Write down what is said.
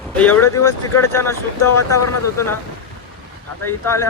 एवढे दिवस तिकडच्या ना शुद्ध वातावरणात होतो ना, आता इथं आल्या.